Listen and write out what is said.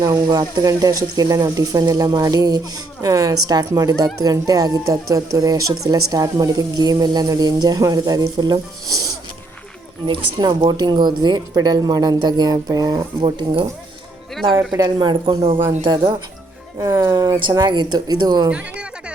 ನಾವು 10 ಗಂಟೆ ಅಷ್ಟೊತ್ತಿಗೆಲ್ಲ ನಾವು ಟಿಫನ್ ಎಲ್ಲ ಮಾಡಿ ಸ್ಟಾರ್ಟ್ ಮಾಡಿದ್ದು. 10 ಗಂಟೆ ಆಗಿತ್ತು, 10, 10:30 ಅಷ್ಟೊತ್ತಿಗೆಲ್ಲ ಸ್ಟಾರ್ಟ್ ಮಾಡಿದ್ವಿ. ಗೇಮ್ ಎಲ್ಲ ನೋಡಿ ಎಂಜಾಯ್ ಮಾಡ್ತಾಯಿದ್ವಿ ಫುಲ್ಲು. ನೆಕ್ಸ್ಟ್ ನಾವು ಬೋಟಿಂಗ್ ಹೋದ್ವಿ, ಪೆಡಲ್ ಮಾಡೋಂಥ ಬೋಟಿಂಗು. ನಾವೇ ಪೆಡಲ್ ಮಾಡ್ಕೊಂಡು ಹೋಗೋವಂಥದ್ದು. ಚೆನ್ನಾಗಿತ್ತು ಇದು.